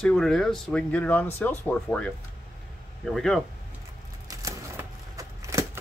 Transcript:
See what it is so we can get it on the sales floor for you. Here we go.